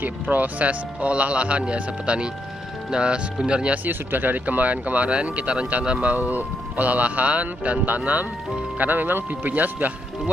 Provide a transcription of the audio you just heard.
Proses olah lahan ya sahabat tani. Nah, sebenarnya sih sudah dari kemarin-kemarin kita rencana mau olah lahan dan tanam, karena memang bibitnya sudah tua.